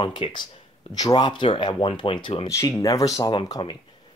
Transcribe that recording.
Kicks. Dropped her at 1.2. I mean, she never saw them coming.